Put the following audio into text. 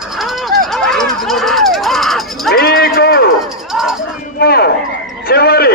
మీకు చివరి.